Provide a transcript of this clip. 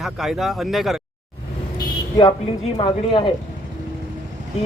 हा कायदा अन्यायकारक. की आपली जी मागणी आहे.